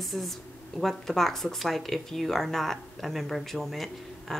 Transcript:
This is what the box looks like if you are not a member of JewelMint.